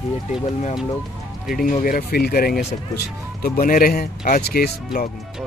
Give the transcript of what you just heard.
ये टेबल में हम लोग रीडिंग वगैरह फिल करेंगे सब कुछ। तो बने रहें आज के इस ब्लॉग में।